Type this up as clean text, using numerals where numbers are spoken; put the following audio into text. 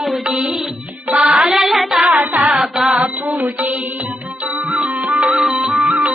బాలల తాత బాపూజీ.